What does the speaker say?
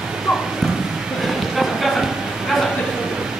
Go.